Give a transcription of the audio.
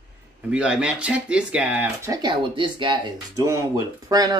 And be like, man, check this guy out. Check out what this guy is doing with a printer.